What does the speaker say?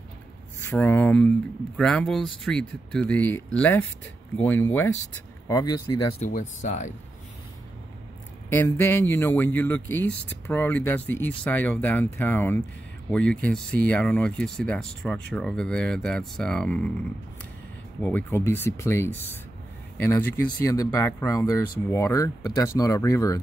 From Granville Street to the left, going west, obviously that's the west side. And then, you know, when you look east, probably that's the east side of downtown, where you can see, I don't know if you see that structure over there, that's what we call BC Place. And as you can see in the background, there's water, but that's not a river.